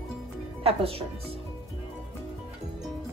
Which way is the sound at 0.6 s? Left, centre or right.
Right.